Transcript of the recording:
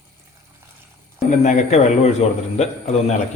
നെകക്കെ വെള്ളം ഒഴിച്ച് കൊടുത്തിട്ടുണ്ട്. അതൊന്ന് ഇളക്കി.